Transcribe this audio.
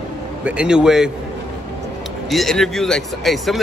But anyway, these interviews, like, hey, some of